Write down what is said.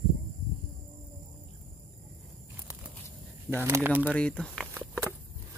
Daming gagamba rito.